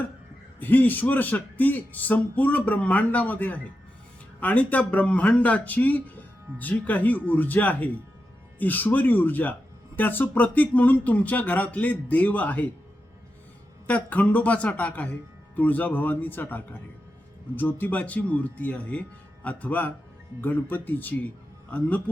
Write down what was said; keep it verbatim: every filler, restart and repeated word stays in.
ही ईश्वर शक्ती संपूर्ण ब्रह्मांडामध्ये आहे आणि त्या ब्रह्मांडाची जी काही ऊर्जा आहे, ईश्वरी ऊर्जा, त्याचं प्रतीक म्हणून तुमच्या घरातले देव आहेत. त्यात खंडोबाचा टाक आहे, तुळजाभवानीचा टाक आहे, ज्योतिबाची मूर्ती आहे अथवा गणपतीची, अन्नपूर्णा.